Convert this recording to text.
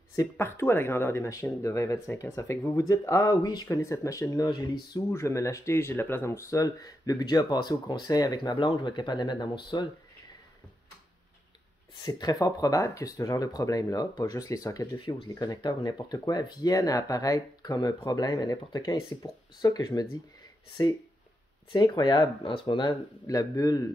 C'est partout à la grandeur des machines de 20-25 ans. Ça fait que vous vous dites, ah oui, je connais cette machine-là, j'ai les sous, je vais me l'acheter, j'ai de la place dans mon sous-sol, le budget a passé au conseil avec ma blonde, je vais être capable de la mettre dans mon sous-sol. C'est très fort probable que ce genre de problème-là, pas juste les sockets de fuse, les connecteurs ou n'importe quoi, viennent à apparaître comme un problème à n'importe quand. Et c'est pour ça que je me dis, c'est incroyable en ce moment, la bulle.